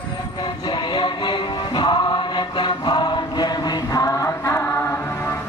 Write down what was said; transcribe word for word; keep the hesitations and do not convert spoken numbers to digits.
जय हे भारत भाग्य विधाता।